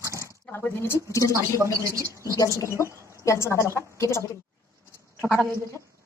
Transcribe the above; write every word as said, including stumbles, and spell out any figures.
ভালো করে ধুয়ে নিয়েছি। চিকেন জন্য আগে থেকে গরম করে রেখেছি। পেঁয়াজ রসুন কেটে নেবো। পেঁয়াজ রসুন আদা লঙ্কা কেটে সব রেখে সব কাটা হয়ে গেছে।